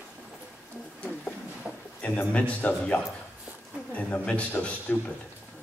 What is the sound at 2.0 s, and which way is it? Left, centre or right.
A man's voice, left.